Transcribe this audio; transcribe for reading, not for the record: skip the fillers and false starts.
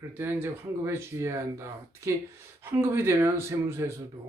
그럴 때는 이제 환급에 주의해야 한다. 특히 환급이 되면 세무서에서도.